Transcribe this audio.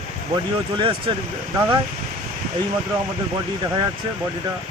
বডিও চলে এসছে ডাঙায়, এইমাত্র আমাদের বডি দেখা যাচ্ছে। বডিটা।